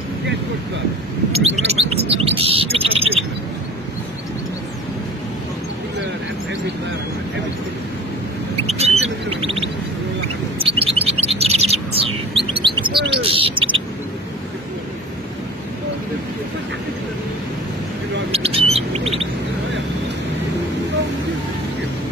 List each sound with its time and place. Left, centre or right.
1.3 s chirp: right
8.5 s a sound: right
10.6 s chirp: right
13.1 s bird: right
18.3 s bird: right